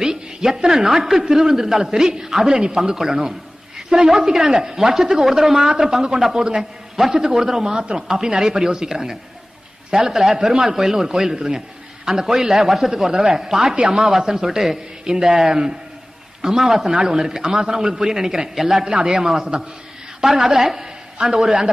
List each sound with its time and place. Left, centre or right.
0.1 s a sound: centre
0.7 s a man's voice: centre
5.7 s a man's voice: right
7.7 s speech: right
8.1 s a man's voice: right
10.8 s a man's voice: centre
11.3 s a man's voice: right
16.9 s speech: right
17.2 s a man's voice: centre
18.9 s a man's voice: right
20.2 s a man's voice: centre